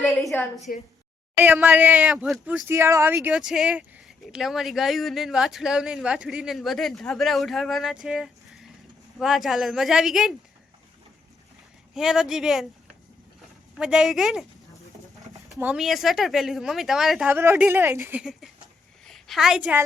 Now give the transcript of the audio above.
લઈ જવાનું છે. અમારે અહીંયા ભરપૂર શિયાળો આવી ગયો છે, એટલે અમારી ગાયોને ને વાછડાઓને ને વાછડીને ને બધાને ધાબરા ઉઠાડવાના છે. વાહ ઝાલર, મજા આવી ગઈ ને? હે રોજીબેન, મજા આવી ગઈ ને? મમ્મીએ સ્વેટર પહેર્યું છે. મમ્મી, તમારે ધાબરો ઓઢી લેવાય ને. હાય ઝાલર.